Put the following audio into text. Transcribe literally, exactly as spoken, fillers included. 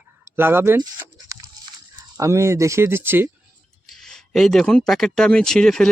লাগাবেন। আমি দেখিয়ে দিচ্ছি। এই দেখুন, প্যাকেটটা আমি ছিঁড়ে ফেলে।